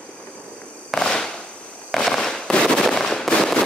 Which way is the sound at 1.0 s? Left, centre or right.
Centre.